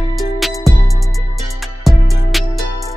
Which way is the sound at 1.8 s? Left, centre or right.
Centre.